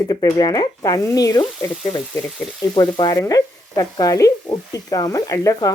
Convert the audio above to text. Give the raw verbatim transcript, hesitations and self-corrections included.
இதுக்கு தேவையான தண்ணீரும் எடுத்து வைத்திருக்கிறேன். இப்போது பாருங்கள், தக்காளி ஒட்டிக்காமல் அழகாக.